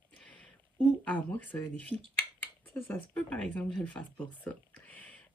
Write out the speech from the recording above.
Ou à moins que ce soit un défi. Ça se peut, par exemple, que je le fasse pour ça.